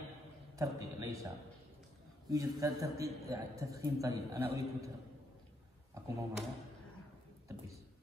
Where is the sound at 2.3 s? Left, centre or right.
Centre.